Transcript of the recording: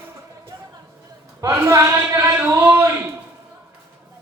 15,000 টাকা দুই।